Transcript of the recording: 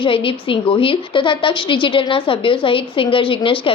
જયદીપસિંહ ગોહિલ તથા તક્ષ ડિજિટલના સભ્યો સહિત સિંગર જિગ્નેશ.